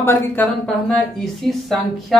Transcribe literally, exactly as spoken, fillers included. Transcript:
वर्गीकरण पढ़ना है, इसी संख्या।